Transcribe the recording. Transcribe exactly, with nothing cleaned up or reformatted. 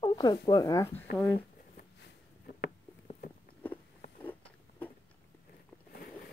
Okay, good actually.